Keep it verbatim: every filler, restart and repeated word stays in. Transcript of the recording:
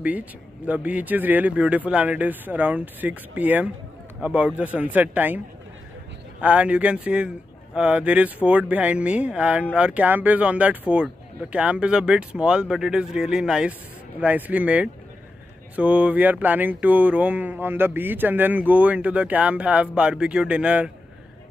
Beach. The beach is really beautiful and it is around six p m, about the sunset time. And you can see uh, there is fort behind me and our camp is on that fort. The camp is a bit small, but it is really nice, nicely made. So we are planning to roam on the beach and then go into the camp, have barbecue dinner.